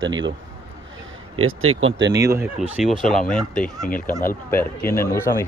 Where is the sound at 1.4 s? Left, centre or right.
Right.